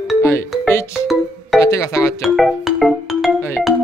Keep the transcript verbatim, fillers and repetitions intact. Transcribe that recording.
はい、いち。あ、手が下がっちゃう。はい。